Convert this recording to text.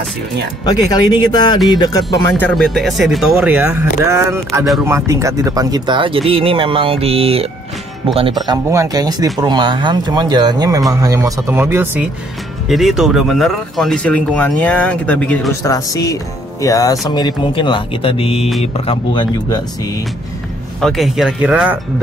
Hasilnya. Oke, kali ini kita di dekat pemancar BTS ya, di tower ya, dan ada rumah tingkat di depan kita. Jadi ini memang bukan di perkampungan, kayaknya sih di perumahan, cuman jalannya memang hanya mau satu mobil sih. Jadi itu bener-bener kondisi lingkungannya kita bikin ilustrasi ya semirip mungkin lah kita di perkampungan juga sih. Oke, kira-kira.